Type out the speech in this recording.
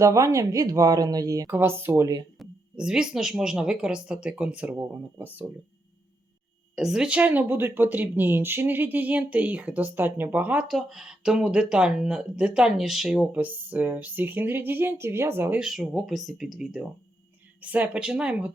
Додаванням відвареної квасолі. Звісно ж, можна використати консервовану квасолю. Звичайно, будуть потрібні інші інгредієнти, їх достатньо багато, тому детальніший опис всіх інгредієнтів я залишу в описі під відео. Все, починаємо.